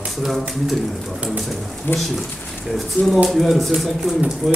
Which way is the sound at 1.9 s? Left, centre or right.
Left.